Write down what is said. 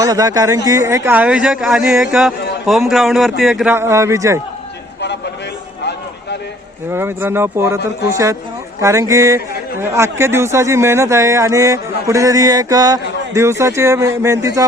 होता, कारण की एक आयोजक आणि एक होम ग्राउंडवरती एक विजय. हे बघा मित्रांनो, पोरं तर खुश आहेत, कारण की अख्ख्या दिवसाची मेहनत आहे आणि कुठेतरी एक दिवसाचे मेहनतीचा.